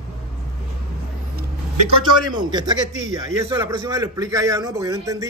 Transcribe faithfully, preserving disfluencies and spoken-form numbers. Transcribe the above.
Bizcocho de limón, que está questilla. Y eso la próxima vez lo explica ella, no, porque yo no entendí.